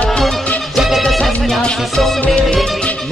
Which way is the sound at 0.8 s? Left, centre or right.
Centre.